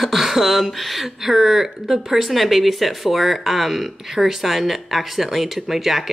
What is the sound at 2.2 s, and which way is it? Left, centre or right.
Speech, centre.